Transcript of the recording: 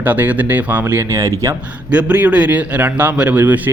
അദ്ദേഹത്തിന്റെ ഫാമിലി തന്നെയായിരിക്കാം. ഗബ്രിയുടെ ഒരു രണ്ടാം വരവ് ഒരുപക്ഷെ.